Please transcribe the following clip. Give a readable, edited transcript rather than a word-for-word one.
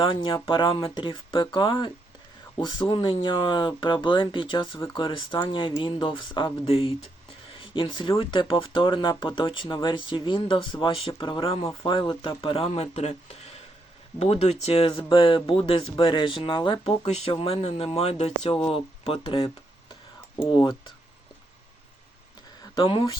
Параметрів ПК, усунення проблем під час використання Windows Update. Інсталюйте повторно поточну версію Windows, ваші програми, файли та параметри буде збережено, але поки що в мене немає до цього потреб. От. Тому.